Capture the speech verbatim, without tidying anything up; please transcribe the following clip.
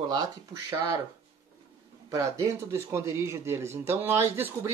Chocolate e puxaram para dentro do esconderijo deles. Então nós descobrimos.